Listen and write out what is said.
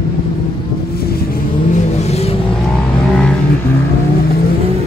(no speech)